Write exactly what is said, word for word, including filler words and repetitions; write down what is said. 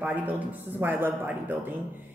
Bodybuilding. This is why I love bodybuilding.